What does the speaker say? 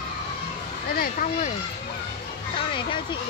Đây này Phong ơi. Sau này theo chị.